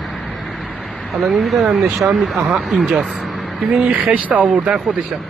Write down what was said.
حالا نمی‌دونم نشان می‌ده. آها اینجاست. ببینید خشت آوردن خودشم.